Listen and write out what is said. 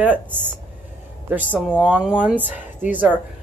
There's some long ones. These are